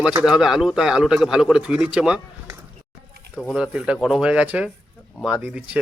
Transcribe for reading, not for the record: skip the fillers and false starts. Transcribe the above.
মাছে দেওয়া হবে আলু, তাই আলুটাকে ভালো করে ধুয়ে নিচ্ছে মা। তো বন্ধুরা তেলটা গরম হয়ে গেছে, মা দিয়ে দিচ্ছে।